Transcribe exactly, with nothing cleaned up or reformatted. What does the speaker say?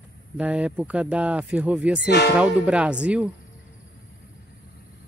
Da época da Ferrovia Central do Brasil.